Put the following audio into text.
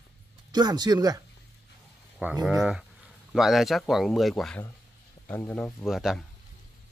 Chưa hẳn xiên cơ à? Khoảng loại này chắc khoảng 10 quả thôi. Ăn cho nó vừa tầm.